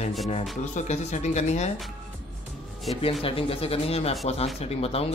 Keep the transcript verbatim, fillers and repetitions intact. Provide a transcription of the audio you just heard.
Internet. तो दोस्तों कैसे सेटिंग करनी है, A P N setting कैसे करनी है, मैं आपको आसान सेटिंग बताऊंगा।